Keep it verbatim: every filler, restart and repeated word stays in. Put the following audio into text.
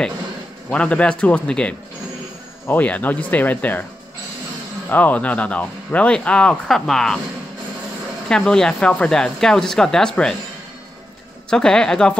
One of the best tools in the game. Oh yeah, no, you stay right there. Oh, no, no, no. Really? Oh, come on. Can't believe I fell for that. This guy just got desperate. It's okay, I got